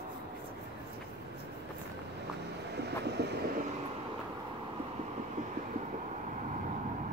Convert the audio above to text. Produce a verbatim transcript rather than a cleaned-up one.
(no speech)